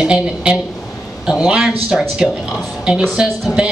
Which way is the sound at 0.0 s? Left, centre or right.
Centre.